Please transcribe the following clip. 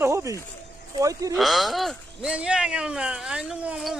Hobi 35. Ne ya ngam na ai nung.